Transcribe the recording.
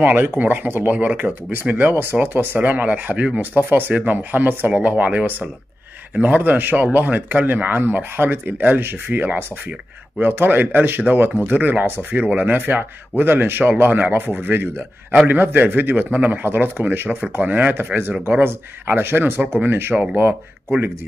عليكم ورحمة الله وبركاته. بسم الله والصلاة والسلام على الحبيب المصطفى سيدنا محمد صلى الله عليه وسلم. النهاردة إن شاء الله هنتكلم عن مرحلة القلش في العصافير، ويا ترى القلش دوت مضر للعصافير ولا نافع، وده اللي إن شاء الله هنعرفه في الفيديو ده. قبل ما أبدأ الفيديو بتمنى من حضراتكم الاشتراك في القناة، تفعيل زر الجرس علشان يوصلكم مني إن شاء الله كل جديد.